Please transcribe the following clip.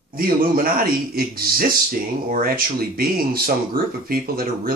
The Illuminati existing or actually being some group of people that are really